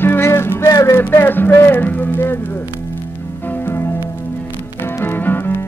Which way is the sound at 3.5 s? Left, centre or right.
Left.